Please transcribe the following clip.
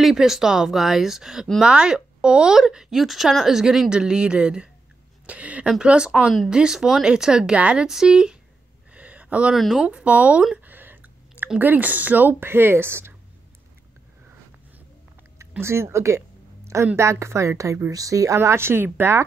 Pissed off, guys. My old YouTube channel is getting deleted. And plus, on this phone, it's a Galaxy. I got a new phone. I'm getting so pissed. See, okay, I'm back, Fire Typers. See, I'm actually back.